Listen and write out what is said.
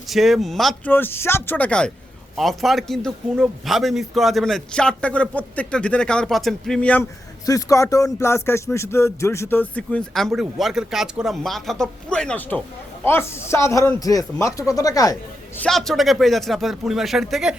মাত্র 700 টাকায়। অফার কিন্তু কোনোভাবে মিস করা যাবে না। চারটা করে প্রত্যেকটা ডিজাইনের কালার পাচ্ছেন। Premium Swiss cotton plus Kashmir সুতো, জরি সুতো, সিকুয়েন্স এমব্রয়ডারি ওয়ার্কের কাজ করা, মাথা তো পুরোই নষ্ট। অসাধারণ ড্রেস, মাত্র কত টাকায়? 700 টাকায় পেয়ে যাচ্ছেন আপনাদের পূর্ণিমার শাড়ি থেকে।